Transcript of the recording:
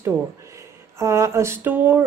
Store. A store.